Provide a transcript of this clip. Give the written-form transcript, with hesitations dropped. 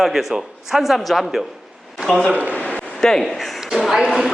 대학에서 산삼주 한대요. 건설. 땡. IT.